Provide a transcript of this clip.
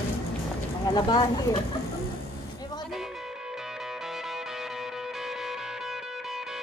Mga labahin.